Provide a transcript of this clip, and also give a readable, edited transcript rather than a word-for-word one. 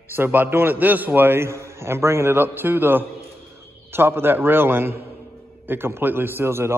So by doing it this way and bringing it up to the top of that railing, it completely seals it